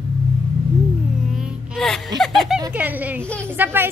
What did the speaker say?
Galing. Isa pa.